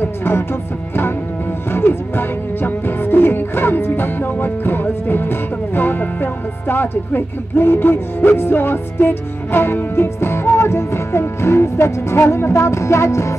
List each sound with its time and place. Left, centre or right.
0.0 s music: left
1.7 s music: left